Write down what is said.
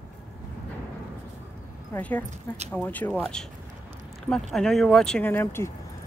Right here. I want you to watch. Come on. I know you're watching an empty.